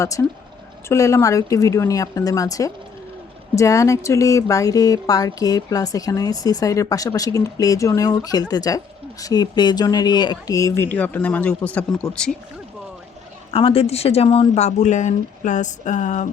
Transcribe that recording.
আছেন। চলে এলাম আরও একটি ভিডিও নিয়ে আপনাদের মাঝে। জায়ান অ্যাকচুয়ালি বাইরে পার্কে প্লাস এখানে সি সাইডের পাশাপাশি কিন্তু প্লে জোনেও খেলতে যায়। সেই প্লে জোনেরই একটি ভিডিও আপনাদের মাঝে উপস্থাপন করছি। আমাদের দেশে যেমন বাবুল্যান্ড প্লাস